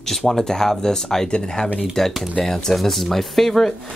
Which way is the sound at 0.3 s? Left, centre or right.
Centre.